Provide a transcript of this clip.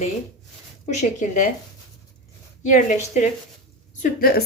Bu şekilde yerleştirip sütle.